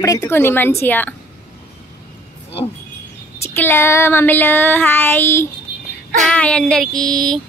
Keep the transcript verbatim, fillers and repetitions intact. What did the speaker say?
ఇప్పుడు ఎత్తుకుంది మంచిగా. చిక్కులో మమ్మీలో hi hi అందరికి.